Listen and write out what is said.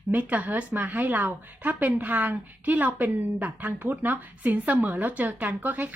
เมกะเฮิรตซ์มาให้เรา ถ้าเป็นทางที่เราเป็นแบบทางพุทธเนาะศีลเสมอแล้วเจอกันก็ค